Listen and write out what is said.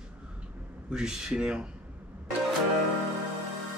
Ou je suis fainéant.